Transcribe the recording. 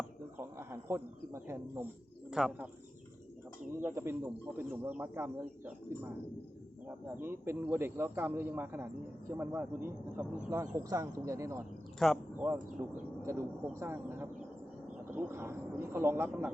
เรื่องของอาหารข้นขึ้นมาแทนนม ครับ นะครับ ทีนี้เราจะเป็นหนุ่มพอเป็นหนุ่มแล้วมัดกล้ามเนื้อจะขึ้นมานะครับแบบนี้เป็นวัวเด็กแล้วกล้ามเนื้อยังมาขนาดนี้ เชื่อมั่นว่าตัวนี้นะครับรูปร่างโครงสร้างสูงใหญ่แน่นอน ครับ เพราะว่ากระดูกโครงสร้างนะครับ กระดูกขาตัวนี้เขารองรับน้ำหนัก